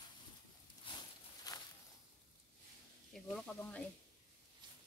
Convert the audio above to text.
Pakai golok apa enggak ya?